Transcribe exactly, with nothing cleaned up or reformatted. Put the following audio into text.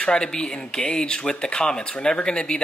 Try to be engaged with the comments. We're never gonna be